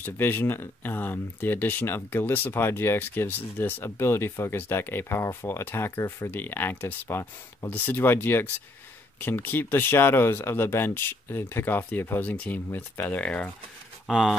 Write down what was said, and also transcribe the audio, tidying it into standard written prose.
Division. The addition of Golisopod GX gives this ability-focused deck a powerful attacker for the active spot, while Decidueye GX can keep the shadows of the bench and pick off the opposing team with Feather Arrow.